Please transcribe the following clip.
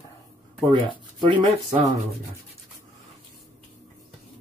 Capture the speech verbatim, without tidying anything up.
Where we at? thirty minutes? I don't know.